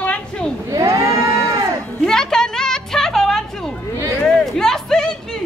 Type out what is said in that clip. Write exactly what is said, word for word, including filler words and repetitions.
Want you? Yes. Here cannot want you? Yes. You are.